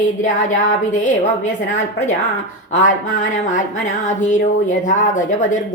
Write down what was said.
രാജാപി ദേവ വ്യസനാൽ പ്രജാ ആത്മാനമാത്മനാധീരോ യഥാ ഗജപതിർ.